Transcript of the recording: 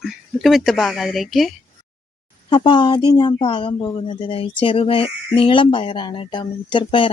നമുക്ക് വിത്ത് പാകാം അതിലേക്ക്. അപ്പോൾ ആദ്യം ഞാൻ പാകാൻ പോകുന്നത് നീളം പയറാണ് കേട്ടോ, മീറ്റർ പയർ.